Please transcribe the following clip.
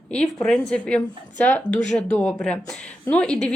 І, в принципі, це дуже добре. Ну і дивіться.